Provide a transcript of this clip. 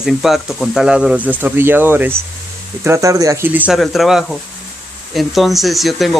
De impacto, con taladros destornilladores, y tratar de agilizar el trabajo. Entonces yo tengo